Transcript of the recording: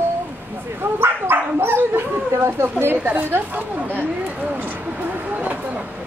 顔だと生ですって和食入れたら。だったもんね。ここもそうだったの。